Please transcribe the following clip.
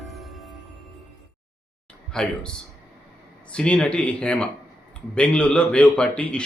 Hi viewers, సినీ నటి హేమ బెంగళూరులో rave party.